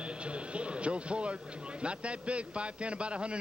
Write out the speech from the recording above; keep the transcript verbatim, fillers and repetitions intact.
Joe Fuller, not that big, five ten, about a hundred.